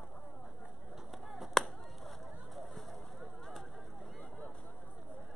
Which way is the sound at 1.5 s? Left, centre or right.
Centre.